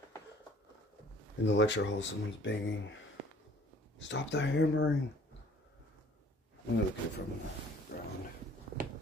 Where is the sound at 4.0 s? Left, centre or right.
Left.